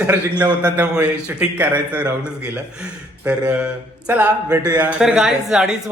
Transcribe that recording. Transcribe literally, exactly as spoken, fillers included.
चार्जिंगला होता, त्यामुळे शूटिंग करायचं राहूनच गेलं. तर अं, चला भेटूया. तर गाईज, अडीच.